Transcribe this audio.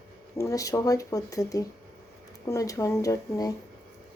মানে সহজ পদ্ধতি, কোনো ঝঞ্ঝট নেই।